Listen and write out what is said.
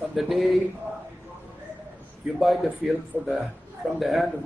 On the day you buy the field from the hand of